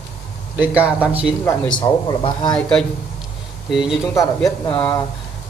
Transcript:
DK89 loại 16 hoặc là 32 kênh. Thì như chúng ta đã biết.